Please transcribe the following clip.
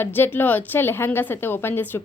బడ్జెట్లో వచ్చే లెహంగాస్ అయితే ఓపెన్ చేసి.